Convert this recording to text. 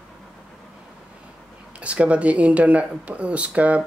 इसके बाद ये इंटरनेट उसका।